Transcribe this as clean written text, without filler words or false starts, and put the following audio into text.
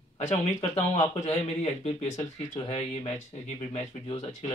अच्छा, उम्मीद करता हूँ आपको जो है मेरी HBL PSL की जो है ये मैच वीडियोस अच्छी।